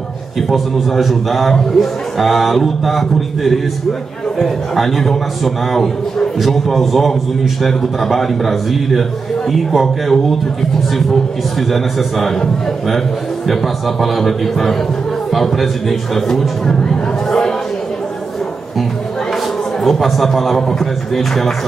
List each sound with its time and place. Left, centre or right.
0.4 s a man's voice: centre
11.7 s a man's voice: centre
13.5 s a man's voice: centre
16.6 s chatter: centre
19.8 s a man's voice: centre